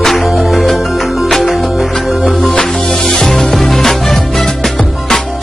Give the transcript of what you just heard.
(no speech)